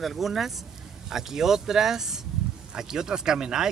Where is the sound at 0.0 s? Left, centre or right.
Centre.